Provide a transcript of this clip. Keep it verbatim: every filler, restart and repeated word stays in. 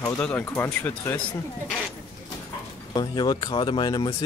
Shoutout an Crunchfit Dresden. Hier wird gerade meine Musik.